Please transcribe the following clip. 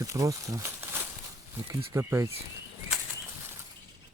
Це просто якийсь капець.